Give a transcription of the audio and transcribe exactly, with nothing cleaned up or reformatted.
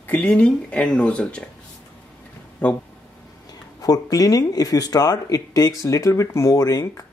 Cleaning and nozzle check. Now for cleaning, if you start, it takes a little bit more ink.